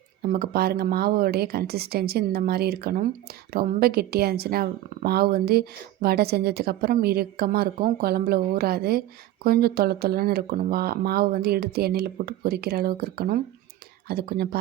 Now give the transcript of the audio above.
நமக்கு பாருங்கள், மாவோடைய கன்சிஸ்டன்சி இந்த மாதிரி இருக்கணும். ரொம்ப கெட்டியாக இருந்துச்சுன்னா மாவு வந்து வடை செஞ்சதுக்கப்புறம் இறுக்கமாக இருக்கும், குழம்புல ஊறாது. கொஞ்சம் தொள தொளன்னு இருக்கணும். மாவு வந்து எடுத்து எண்ணெயில் போட்டு பொரிக்கிற அளவுக்கு இருக்கணும். அது கொஞ்சம்.